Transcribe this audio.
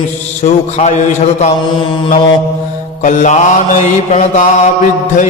সুখায় সততং নমঃ। কল্যাণৈ প্রণতা বৃদ্ধৈ।